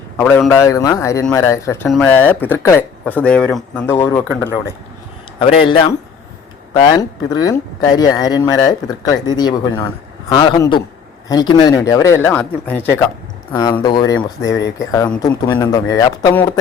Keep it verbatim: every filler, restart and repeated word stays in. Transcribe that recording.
അവിടെ ഉണ്ടായിരുന്ന ആര്യന്മാരായ ശ്രേഷ്ഠന്മാരായ പിതൃക്കളെ, വസുദേവരും നന്ദഗോപരും ഒക്കെ ഉണ്ടല്ലോ അവിടെ, അവരെയെല്ലാം താൻ പിതൃൻ കാര്യ ആര്യന്മാരായ പിതൃക്കളെ ദ്വിതീയ ബഹുവചനമാണ്. ആഹന്തും ഹനിക്കുന്നതിന് വേണ്ടി അവരെയെല്ലാം ആദ്യം ഹനിച്ചേക്കാം, ആ നന്ദഗോപരെയും വസുദേവരെയൊക്കെ. അഹന്തും തുമന്നന്തം വ്യാപ്തമൂർത്ത.